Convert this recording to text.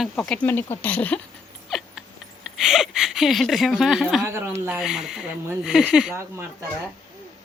Pocket money ಕೊಟ್ಟಾರ ಹೇಳ್ರಿ ಅಮ್ಮ. ಯಾವಾಗಾರ ಒಂದು ಲಾಗ್ ಮಾಡ್ತಾರ ಮಂದಿ, ಲಾಗ್ ಮಾಡ್ತಾರ.